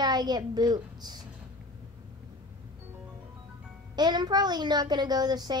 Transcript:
I get boots. And I'm probably not going to go the same.